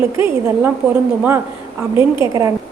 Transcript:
இதெல்லாம் பொருந்துமா அப்படின்னு கேட்குறாங்க.